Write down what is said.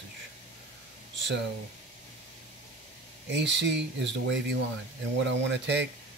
So AC is the wavy line, and what I want to take